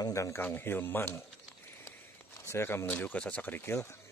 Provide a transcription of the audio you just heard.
Dan Kang Hilman. Saya akan menuju ke Sasak Kerikil.